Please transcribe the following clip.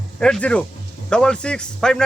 806659।